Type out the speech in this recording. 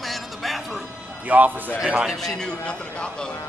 Man in the bathroom. The office is behind. And she knew nothing about the.